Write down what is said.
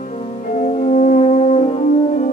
(no speech)